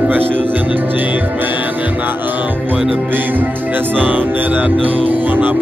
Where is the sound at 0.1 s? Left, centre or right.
Right.